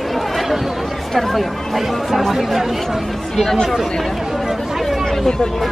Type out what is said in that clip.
Скарби. Сама. Черный, да?